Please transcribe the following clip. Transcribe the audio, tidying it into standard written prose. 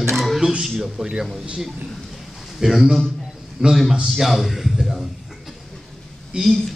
Algunos lúcidos, podríamos decir, pero no demasiado lo esperaban. Y